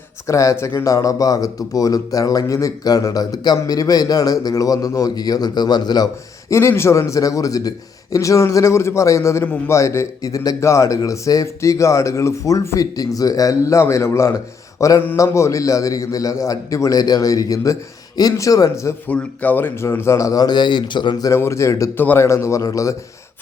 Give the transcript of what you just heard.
സ്ക്രാച്ചൊക്കെ ഉണ്ടാവണ ഭാഗത്ത് പോലും തിളങ്ങി നിൽക്കുകയാണ് കേട്ടോ. ഇത് കമ്പനി പെയിന്റാണ്. നിങ്ങൾ വന്ന് നോക്കിക്കോ, നിങ്ങൾക്ക് മനസ്സിലാവും. ഇനി ഇൻഷുറൻസിനെ കുറിച്ച് പറയുന്നതിന് മുമ്പായിട്ട് ഇതിന്റെ ഗാർഡുകൾ, സേഫ്റ്റി ഗാർഡുകൾ, ഫുൾ ഫിറ്റിങ്സ് എല്ലാം അവൈലബിൾ ആണ്. ഒരെണ്ണം പോലും ഇല്ലാതിരിക്കുന്നില്ല. അത് അടിപൊളിയായിട്ടാണ് ഇരിക്കുന്നത്. Insurance full cover insurance ആണ്. അതാണ് ഞാൻ ഇൻഷുറൻസിനെ കുറിച്ച് എടുത്തു പറയണമെന്ന് പറഞ്ഞിട്ടുള്ളത്.